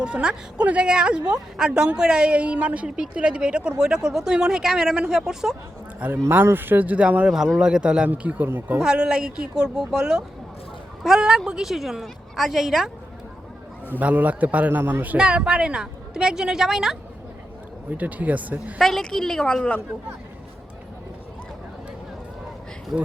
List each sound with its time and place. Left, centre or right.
0.0 s a woman's voice: centre
6.3 s a man's voice: right
7.3 s a woman's voice: centre
8.1 s a man's voice: right
8.8 s a woman's voice: centre
14.0 s a man's voice: right
15.2 s a woman's voice: centre
17.9 s a man's voice: right
18.8 s a woman's voice: centre